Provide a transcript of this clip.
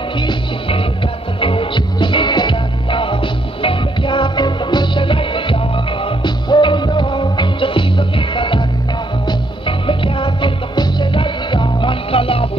Teaching me got to know just to mix it and love. Me can't take the pressure of your yard. Oh no, just keep the mix and love. Me can't take the pressure of your yard. Man.